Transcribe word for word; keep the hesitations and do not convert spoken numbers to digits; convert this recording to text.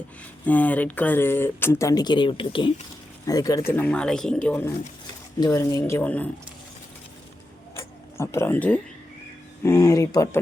Red colour தண்டுக்கீரை விட்டுருக்கேன். அதுக்கடுத்து நம்ம அழகி இங்கே ஒன்று, இங்கே வருங்க, இங்கே ஒன்று. அப்புறம் வந்து ரீபாட்.